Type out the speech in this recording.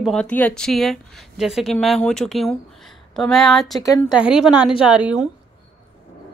बहुत ही अच्छी है, जैसे कि मैं हो चुकी हूँ। तो मैं आज चिकन तहरी बनाने जा रही हूँ।